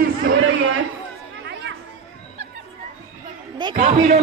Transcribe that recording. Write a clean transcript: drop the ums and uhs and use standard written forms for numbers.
हो रही है। काफी।